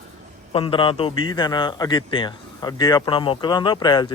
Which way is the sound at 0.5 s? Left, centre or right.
Centre.